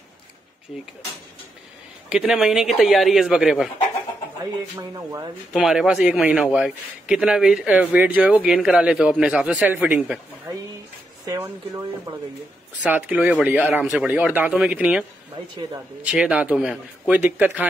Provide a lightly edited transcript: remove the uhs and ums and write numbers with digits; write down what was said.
ठीक है। कितने महीने की तैयारी है इस बकरे पर? भाई एक महीना हुआ है अभी। तुम्हारे पास एक महीना हुआ है। कितना वेट जो है वो गेन करा लेते हो अपने हिसाब से सेल्फ फीडिंग पे? भाई 7 किलो ये बढ़ गई है। 7 किलो ये बढ़ी है, आराम से बढ़ी है। और दांतों में कितनी है? भाई 6 दांत है। 6 दांतों में है। कोई दिक्कत खाने?